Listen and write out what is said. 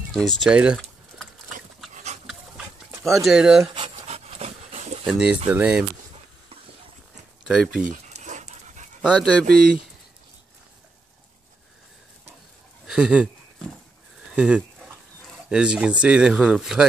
Here's Jada. Hi, Jada. And there's the lamb, Dopey. Hi, Dopey. As you can see, they want to play.